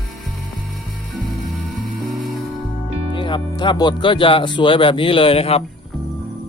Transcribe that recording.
นี่ครับ ถ้าบดก็จะสวยแบบนี้เลยนะครับ